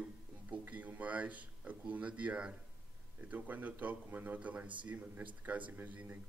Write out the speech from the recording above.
Um pouquinho mais a coluna de ar. Então quando eu toco uma nota lá em cima, neste caso imaginem.